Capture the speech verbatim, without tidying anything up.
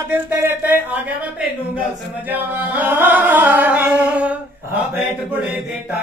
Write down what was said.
दिल तेरे ते आ गया, मैं तैनू गल समझावां। आ बैठ बुढ़े दे।